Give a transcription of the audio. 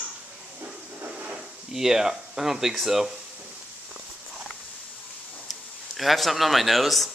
Yeah, I don't think so. I have something on my nose.